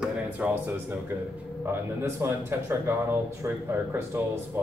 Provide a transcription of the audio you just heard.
That answer also is no good. And then this one, tetragonal crystals. Well,